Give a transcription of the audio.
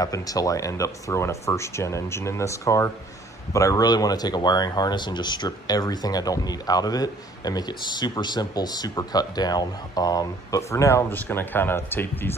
Until I end up throwing a first gen engine in this car. But I really want to take a wiring harness and just strip everything I don't need out of it and make it super simple, super cut down. But for now, I'm just going to kind of tape these.